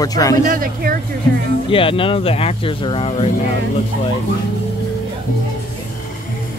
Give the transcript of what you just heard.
We're trying to. None of the characters are out. Yeah, none of the actors are out right now, it looks like.